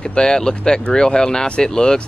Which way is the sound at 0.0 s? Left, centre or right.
Centre.